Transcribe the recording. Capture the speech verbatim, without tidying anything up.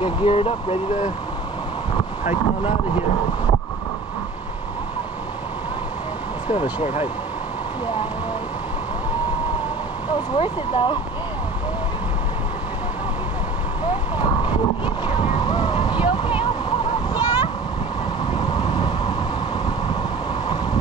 Get geared up, ready to hike on out of here. It's kind of a short hike. Yeah, it was. It was worth it though. You okay? Yeah.